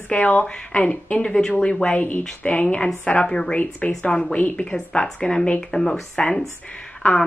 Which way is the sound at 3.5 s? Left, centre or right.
Left.